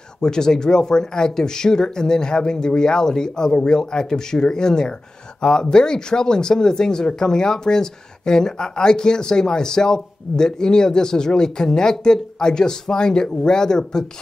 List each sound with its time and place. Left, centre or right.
0.2 s speech: centre